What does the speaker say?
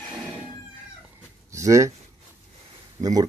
זה.